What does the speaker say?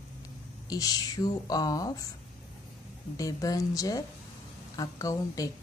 Issue of debenture account.